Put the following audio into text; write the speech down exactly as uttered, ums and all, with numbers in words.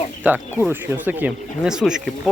Так, курочки ось такі, несучки по.